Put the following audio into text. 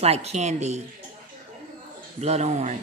Like candy. Blood orange.